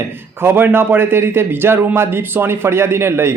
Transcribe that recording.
ખબર ન પડે તે રીતે બીજા રૂમમાં દીપ સોની ફરિયાદીને લઈ.